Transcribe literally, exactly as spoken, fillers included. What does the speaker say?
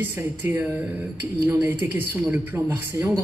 Ça a été, euh, il en a été question dans le plan Marseille.